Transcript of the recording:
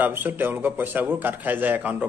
তাৰপিছত তেওঁলোকৰ পইচাবোৰ কাট খাই যায় একাউণ্টৰ।